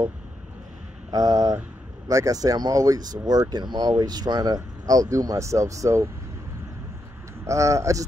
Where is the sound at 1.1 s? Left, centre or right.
Right.